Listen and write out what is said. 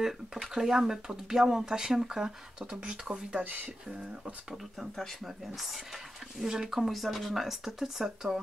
Podklejamy pod białą tasiemkę, to brzydko widać od spodu tę taśmę, więc jeżeli komuś zależy na estetyce, to